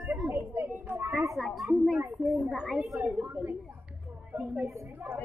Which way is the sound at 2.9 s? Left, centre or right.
Right.